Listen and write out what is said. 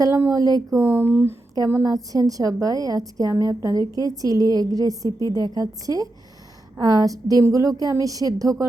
আসসালামু আলাইকুম, কেমন আছেন সবাই? আজকে আমি আপনাদেরকে chilli egg recipe দেখাচ্ছি। ডিমগুলোকে আমি সিদ্ধ।